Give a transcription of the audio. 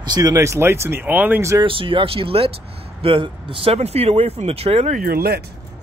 You see the nice lights and the awnings there, so you actually lit the 7 feet away from the trailer, you're lit.